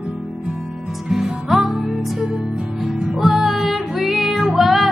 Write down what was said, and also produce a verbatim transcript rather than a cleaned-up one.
On to what we were.